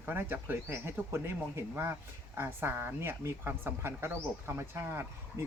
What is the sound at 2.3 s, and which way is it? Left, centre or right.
A woman's voice, right.